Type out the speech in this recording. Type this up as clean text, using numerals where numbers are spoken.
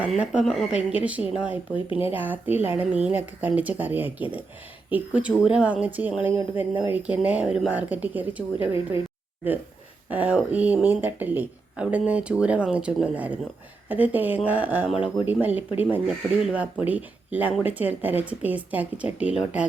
വന്നപ്പം ഭയങ്കര ക്ഷീണമായിപ്പോയി. പിന്നെ രാത്രിയിലാണ് മീനൊക്കെ കണ്ടിച്ച് കറിയാക്കിയത്. ഇക്കു ചൂര വാങ്ങിച്ച് ഞങ്ങളിങ്ങോട്ട് വരുന്ന വഴിക്ക് തന്നെ ഒരു മാർക്കറ്റിൽ കയറി ചൂര ഇത് ഈ മീൻ തട്ടില്ലേ, അവിടുന്ന് ചൂര വാങ്ങിച്ചുകൊണ്ട് വന്നായിരുന്നു. അത് തേങ്ങ, മുളക് പൊടി, മല്ലിപ്പൊടി, മഞ്ഞൾപ്പൊടി, ഉലുവാപ്പൊടി എല്ലാം കൂടെ ചേർത്തരച്ച് പേസ്റ്റാക്കി ചട്ടിയിലോട്ടാക്കി.